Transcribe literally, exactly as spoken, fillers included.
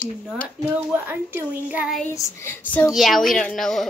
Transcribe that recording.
Do not know what I'm doing, guys. So Yeah, we don't know.